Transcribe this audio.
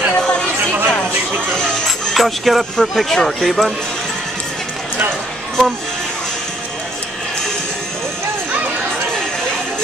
Josh, get up for a picture, okay, bud? Come on.